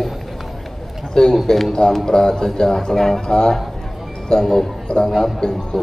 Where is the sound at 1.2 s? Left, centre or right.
Left.